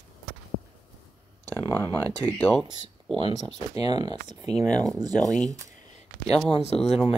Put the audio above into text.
Don't mind my two dogs. One's upside down, that's the female, Zoe. The other one's the little